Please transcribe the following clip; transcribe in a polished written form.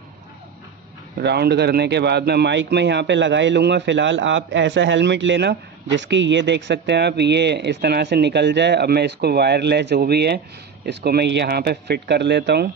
Round करने के बाद मैं माइक में यहाँ पे लगा ही लूँगा। फ़िलहाल आप ऐसा हेलमेट लेना जिसकी ये देख सकते हैं आप, ये इस तरह से निकल जाए। अब मैं इसको वायरलेस जो भी है इसको मैं यहाँ पे फिट कर लेता हूँ।